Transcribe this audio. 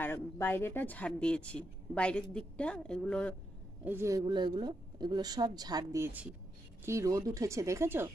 আর বাইরেটা ঝাড় দিয়েছি, বাইরের দিকটা এগুলো, এই যে এগুলো এগুলো এগুলো সব ঝাড় দিয়েছি। কি রোদ উঠেছে দেখেছো?